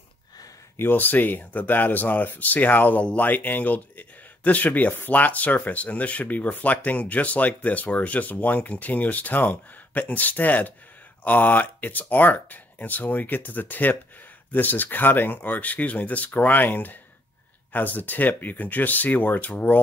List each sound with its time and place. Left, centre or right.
0.7 s speech: left